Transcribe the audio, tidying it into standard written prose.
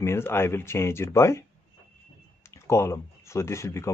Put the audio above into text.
Means I will change it by column. So this will become.